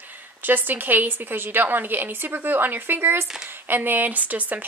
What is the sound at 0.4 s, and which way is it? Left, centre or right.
Speech, right.